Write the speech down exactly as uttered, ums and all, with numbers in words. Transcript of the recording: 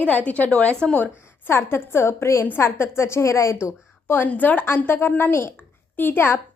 एकदा तिच्या डोळ्यासमोर सार्थकचं प्रेम, सार्थकचा चेहरा येतो, पण जड अंतकरणाने ती त्या.